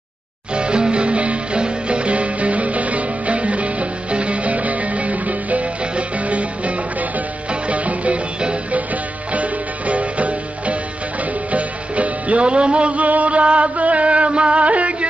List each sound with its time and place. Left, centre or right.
0.6 s music: right
9.3 s music: right
12.4 s music: right
13.0 s music: right